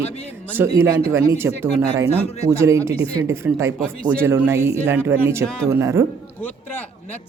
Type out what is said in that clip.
So ఇలాంటివన్నీ చెప్తూ ఉన్నారు ఆయన. పూజలు ఏంటి, different different type of పూజలు ఉన్నాయి, ఇలాంటివన్నీ చెప్తూ ఉన్నారు. గోత్ర.